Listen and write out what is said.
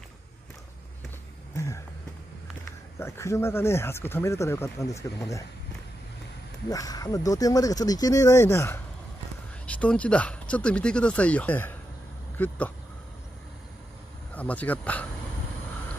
車がね、あそこ止めれたらよかったんですけどもね。うわ、あの土手までがちょっと行けねえないな。人んちだ。ちょっと見てくださいよ。ぐっと。あ、間違った。